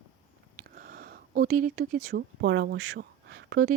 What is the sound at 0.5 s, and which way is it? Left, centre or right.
Speech, right.